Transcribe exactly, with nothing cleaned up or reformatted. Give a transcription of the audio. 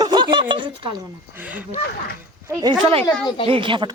ए, चला ए, घ्या पटकन.